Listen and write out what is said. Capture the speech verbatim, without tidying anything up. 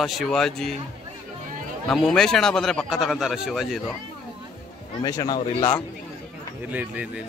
ಶಿವಾಜಿ. ನಮ್ಮ ಉಮೇಶ್ ಅಣ್ಣ ಬಂದರೆ ಪಕ್ಕ ತಗೊಂತಾರೆ ಶಿವಾಜಿ ಇದು. ಉಮೇಶ್ ಅಣ್ಣ ಅವ್ರು ಇಲ್ಲ, ಇರ್ಲಿ ಇರ್ಲಿ ಇರ್ಲಿ.